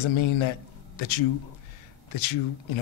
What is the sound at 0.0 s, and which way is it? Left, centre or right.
Speech, left.